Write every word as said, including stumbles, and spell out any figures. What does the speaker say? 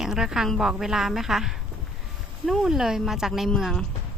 ยงระฆังบอกเวลาไหมคะ นู่นเลยมาจากในเมือง